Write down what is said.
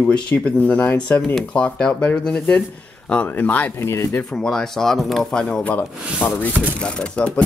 Was cheaper than the 970 and clocked out better than it did. In my opinion, it did from what I saw. I don't know if I know about a lot of research about that stuff, but